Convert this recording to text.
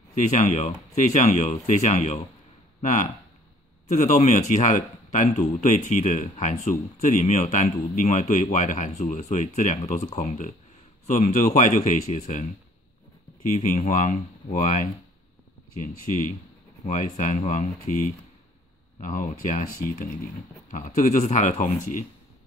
这项有，这项有，这项有，那这个都没有其他的单独对 t 的函数，这里没有单独另外对 y 的函数了，所以这两个都是空的。所以我们这个 y 就可以写成 t 平方 y 减去 y 三方 t，然后加 c 等于0。啊，这个就是它的通解。